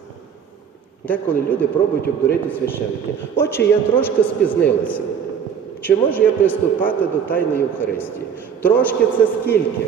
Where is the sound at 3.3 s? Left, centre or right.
Centre.